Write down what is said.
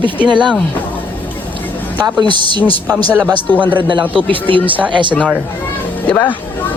50 na lang. Tapos yung Spam sa labas, 200 na lang, 250 yun sa S&R. 'Di ba?